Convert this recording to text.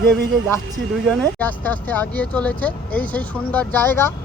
ভিজে ভিজে যাচ্ছি দুজনে, আস্তে আস্তে আগিয়ে চলেছে। এই সেই সুন্দর জায়গা।